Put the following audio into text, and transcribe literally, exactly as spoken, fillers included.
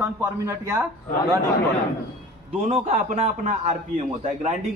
पर मिनट या रनिंग पर मिनट, दोनों का अपना अपना R P M होता है। ग्राइंडिंग।